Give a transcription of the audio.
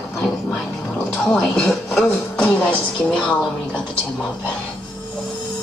Play with my new little toy. You guys just give me a holler when you got the tomb open.